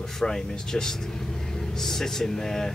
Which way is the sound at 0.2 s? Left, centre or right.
Centre.